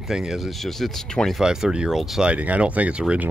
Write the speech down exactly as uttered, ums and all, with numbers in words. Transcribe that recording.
Thing is, it's just, it's twenty-five, thirty year old siding. I don't think it's original.